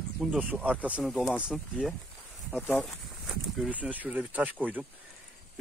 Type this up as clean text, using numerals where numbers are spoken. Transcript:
Bunda su arkasını dolansın diye. Hatta görürsünüz şurada bir taş koydum.